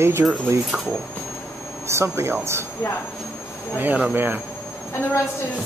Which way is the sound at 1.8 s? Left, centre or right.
Right.